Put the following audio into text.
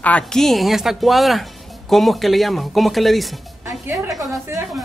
Aquí en esta cuadra, ¿cómo es que le llaman? ¿Cómo es que le dicen? Aquí es reconocida como